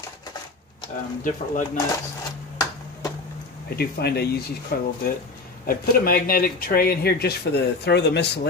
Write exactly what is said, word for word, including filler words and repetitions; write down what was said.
Um, different lug nuts. I do find I use these quite a little bit. I put a magnetic tray in here just for the throw the miscellaneous.